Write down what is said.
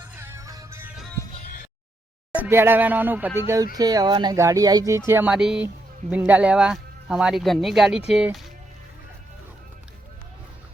ભેડા વેણવાનું પતી ગયું છે હવે અને ગાડી આવી ગઈ છે અમારી ભીંડા લેવા. અમારી ઘરની ગાડી છે.